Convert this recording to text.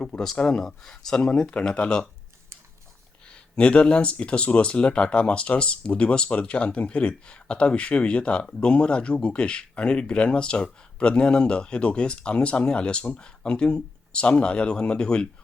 पुरस्कारानं सन्मानित करण्यात आलं. नेदरलँड्स इथं सुरू असलेल्या टाटा मास्टर्स बुद्धिबळ स्पर्धेच्या अंतिम फेरीत आता विश्वविजेता डोम्मराजू गुकेश आणि ग्रँडमास्टर प्रज्ञानंद हे दोघे आमनेसामने आले असून अंतिम सामना या दोघांमध्ये होईल.